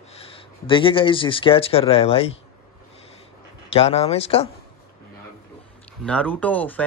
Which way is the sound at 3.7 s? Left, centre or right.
Left.